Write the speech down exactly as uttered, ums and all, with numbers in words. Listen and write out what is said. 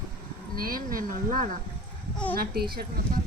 నేను నేను వెళ్ళాలా? నా టీ షర్ట్ మొత్తం.